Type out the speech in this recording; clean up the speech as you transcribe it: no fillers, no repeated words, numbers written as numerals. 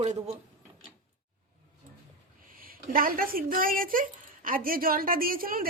করে দেবো। ডালটা সিদ্ধ হয়ে গেছে, আর যে জলটা দিয়েছিলাম।